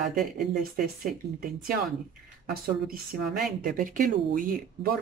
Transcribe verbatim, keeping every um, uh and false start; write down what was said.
Le stesse intenzioni, assolutissimamente, perché lui vorrà.